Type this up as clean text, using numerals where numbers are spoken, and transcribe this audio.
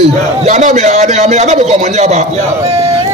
Yaa ni amɛya nɛɛ, amɛya ni amɛkɛ omanye aba.